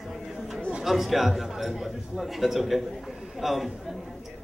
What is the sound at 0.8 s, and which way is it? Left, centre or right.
A man's voice, centre.